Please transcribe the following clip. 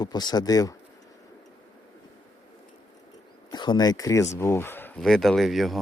Посадив. Хоней Кріс був, видалив його.